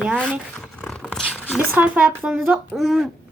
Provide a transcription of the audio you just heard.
Yani bir sayfa yaptığınızda 10.